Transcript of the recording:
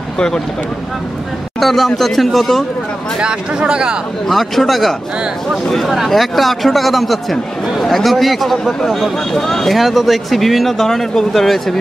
ক্রয় করতে পারবেন। টার দাম চাচ্ছেন কত? 800 টাকা। 800 টাকা? একটা 800 টাকা দাম চাচ্ছেন, একদম ফিক্সড। এখানে তো দেখছি বিভিন্ন ধরনের কবুতর রয়েছে।